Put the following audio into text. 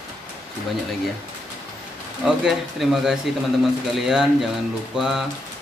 Masih banyak lagi ya. Oke, terima kasih teman-teman sekalian. Jangan lupa.